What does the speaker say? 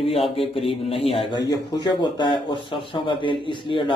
भी आपके करीब नहीं आएगा। ये खुश्क होता है और सरसों का तेल इसलिए।